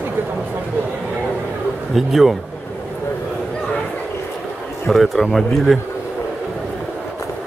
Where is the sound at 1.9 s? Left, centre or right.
Centre.